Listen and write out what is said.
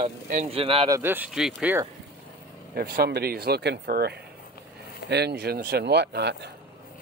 An engine out of this Jeep here, if somebody's looking for engines and whatnot.